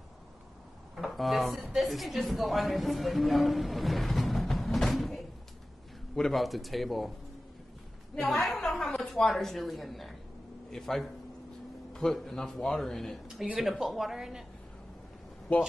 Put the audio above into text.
This can just go under this window. Okay. Okay. What about the table? Now, I don't know how much water's really in there. If I put enough water in it. Are you going to put water in it? Well,